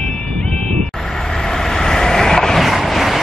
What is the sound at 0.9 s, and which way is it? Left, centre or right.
Vehicle, centre.